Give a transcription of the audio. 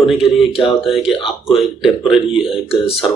होने के लिए क्या होता है कि आपको एक टेम्पररी एक सर्वर।